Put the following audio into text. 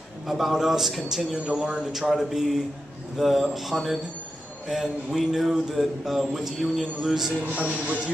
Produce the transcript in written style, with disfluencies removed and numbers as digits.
About us continuing to learn to try to be the hunted, and we knew that with Union losing, I mean, with